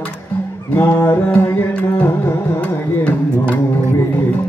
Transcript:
നാരായണ എന്നു.